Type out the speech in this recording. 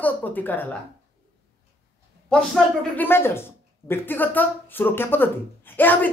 ପ୍ରତିକାର ହେଲା personal protective measures, ବ୍ୟକ୍ତିଗତ ସୁରକ୍ଷା ପଦ୍ଧତି। ଏହା।